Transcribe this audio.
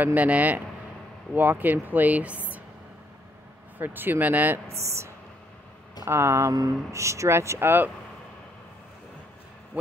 A minute, walk in place for 2 minutes, stretch up.